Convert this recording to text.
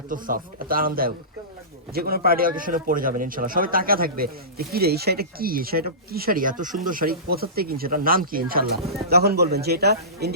এত সফট, এত আরামদায়ক, যে কোনো পার্টি অকেশনে পরে যাবেন ইনশাল্লাহ। সবাই তাকা থাকবে যে কি রে, এই শাড়িটা কি, এই শাড়িটা কি শাড়ি, এত সুন্দর শাড়ি কোথা থেকে কিনছে, এটার নাম কি, ইনশাল্লাহ তখন বলবেন যে এটা।